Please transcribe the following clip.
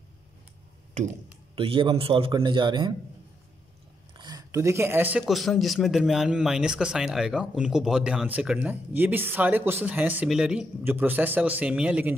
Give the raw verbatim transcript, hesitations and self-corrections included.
two. तो ये अब हम सॉल्व करने जा रहे हैं। तो देखिए ऐसे क्वेश्चन जिसमें दरमियान में माइनस का साइन आएगा उनको बहुत ध्यान से करना है। ये भी सारे क्वेश्चन हैं सिमिलर ही, जो प्रोसेस है वो सेम ही है, लेकिन।